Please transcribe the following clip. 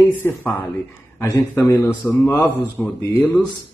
Cefale. A gente também lançou novos modelos.